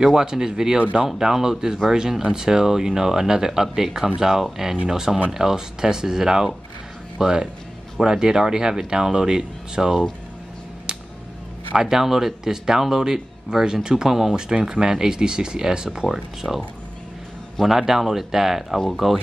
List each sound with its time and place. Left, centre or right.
0.0 s speech: centre
11.7 s speech: centre